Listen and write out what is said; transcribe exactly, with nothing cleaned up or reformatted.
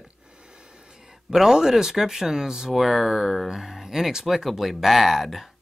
But all the descriptions were inexplicably bad.